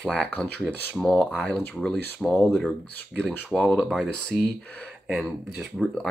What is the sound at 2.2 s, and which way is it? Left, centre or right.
Speech, centre.